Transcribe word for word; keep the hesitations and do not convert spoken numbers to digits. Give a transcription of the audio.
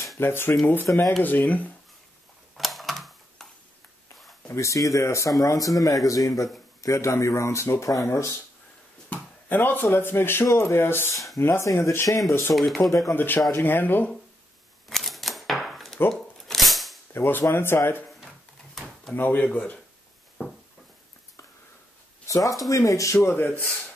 Let's remove the magazine. And we see there are some rounds in the magazine, but they're dummy rounds, no primers. And also let's make sure there's nothing in the chamber, so we pull back on the charging handle. Oh, there was one inside, and now we are good. So after we made sure that